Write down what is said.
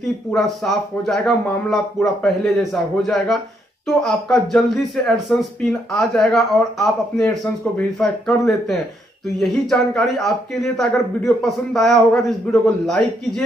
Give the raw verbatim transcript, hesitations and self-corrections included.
पूरा साफ हो जाएगा, मामला पूरा पहले जैसा हो जाएगा, तो आपका जल्दी से एडसेंस पिन आ जाएगा और आप अपने एडसेंस को वेरीफाई कर लेते हैं। तो यही जानकारी आपके लिए था। अगर वीडियो पसंद आया होगा तो इस वीडियो को लाइक कीजिए।